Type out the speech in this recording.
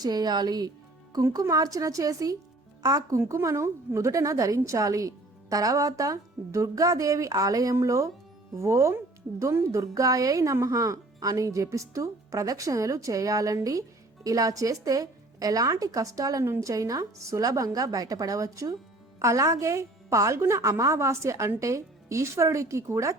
చేయాలి. కుంకుమార్చన చేసి ఆ కుంకుమను నుదుటన ధరించాలి. తర్వాత దుర్గాదేవి ఆలయంలో ఓం దుమ్ దుర్గాయై నమః అని జపిస్తూ ప్రదక్షిణలు చేయాలండి. ఇలా చేస్తే ఎలాంటి కష్టాల నుంచైనా సులభంగా బయటపడవచ్చు. అలాగే పాల్గొన అమావాస్య అంటే ఈశ్వరుడికి కూడా